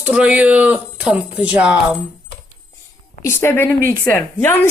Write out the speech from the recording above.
Astro'yu tanıtacağım. İşte benim bilgisayarım. Yanlış.